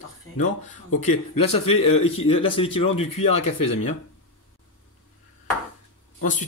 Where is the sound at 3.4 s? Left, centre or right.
Left.